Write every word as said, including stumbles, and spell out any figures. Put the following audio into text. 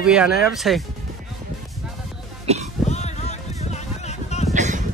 vê en ép xê.